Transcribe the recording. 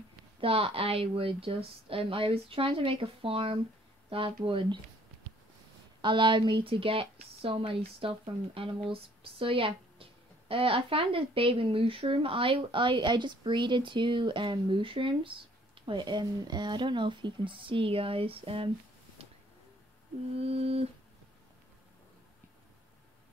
That I would just, I was trying to make a farm that would allow me to get so many stuff from animals. So yeah, I found this baby mushroom. I just breeded two mushrooms. Wait, I don't know if you can see, guys.